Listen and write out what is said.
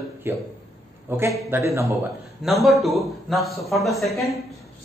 Here. Okay, that is number one. Number two, now so for the second